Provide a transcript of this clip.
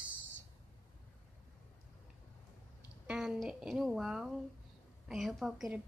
And in a while, I hope I'll get a